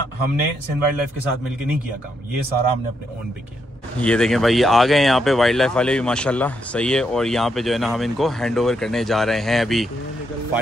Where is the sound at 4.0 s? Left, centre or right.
Centre.